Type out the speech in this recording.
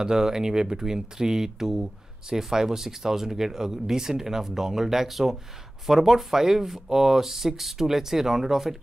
Another anywhere between 3 to say 5,000 or 6,000 to get a decent enough dongle DAC. So for about 5 or 6 to, let's say, round it off at